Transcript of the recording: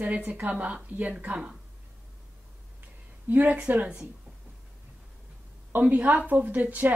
Seretse Khama Ian Khama. Your Excellency, on behalf of the Chair